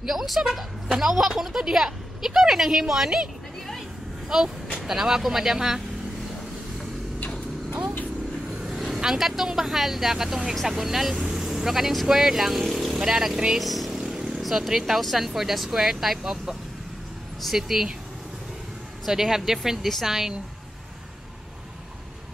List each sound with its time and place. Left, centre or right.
0.0 s speech: centre
4.3 s speech: centre
8.7 s speech: centre
14.1 s vehicle: centre
14.4 s vehicle: centre
14.7 s speech: centre
19.0 s speech: centre